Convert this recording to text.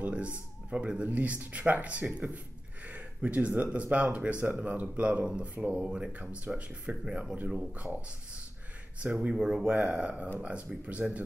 Is probably the least attractive, which is that there's bound to be a certain amount of blood on the floor when it comes to actually figuring out what it all costs. So we were aware, as we presented